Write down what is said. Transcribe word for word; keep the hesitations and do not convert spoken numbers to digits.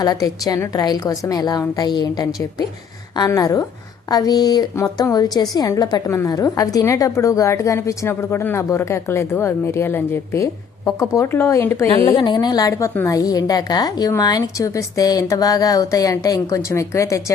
అలా తెచ్చాను ట్రయల్ కోసం, ఎలా ఉంటాయి ఏంటని చెప్పి అన్నారు. అవి మొత్తం ఒలిచేసి ఎండలో పెట్టమన్నారు. అవి తినేటప్పుడు ఘాటుగా అనిపించినప్పుడు కూడా నా బుర్రకి ఎక్కలేదు అవి మిరియాలని చెప్పి. ఒక్క పూటలో ఎండిపోయి నల్లగా నిగనిగలాడిపోతున్నాయి ఎండాక. ఇవి మా ఆయనకి చూపిస్తే ఎంత బాగా అవుతాయి అంటే ఇంకొంచెం ఎక్కువే తెచ్చే.